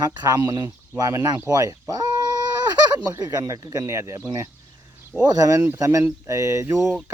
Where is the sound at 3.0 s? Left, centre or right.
Right.